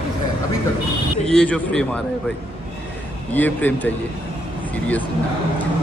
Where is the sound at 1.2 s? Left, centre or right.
Centre.